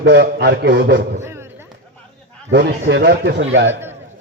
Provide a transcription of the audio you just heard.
RK Ozar दोन्ही शेजारचे संघ आहेत.